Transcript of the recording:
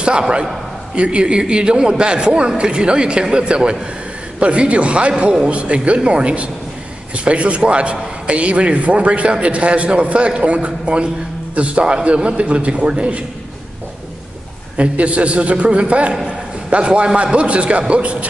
Stop, right? You don't want bad form because you know you can't lift that way. But if you do high pulls and good mornings, especially squats, and even if your form breaks down, it has no effect on the Olympic lifting coordination. It's a proven fact. That's why my books, it's got books.